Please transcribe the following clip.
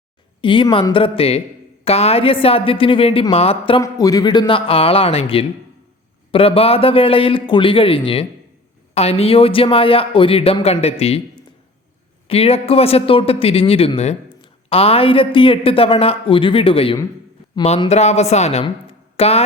ഈ മന്ത്രത്തെ കാര്യസാധ്യത്തിനു വേണ്ടി മാത്രം ഉരുവിടുന്ന ആളാണെങ്കിൽ പ്രഭാതവേളയിൽ കുളി കഴിഞ്ഞ് അനുയോജ്യമായ ഒരിടം കണ്ടെത്തി കിഴക്കുവശത്തോട്ട് തിരിഞ്ഞിരുന്ന് 1008 തവണ ഉരുവിടുകയും മന്ത്രാവസാനം.